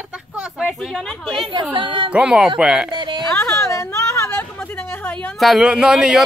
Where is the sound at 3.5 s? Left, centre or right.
Left.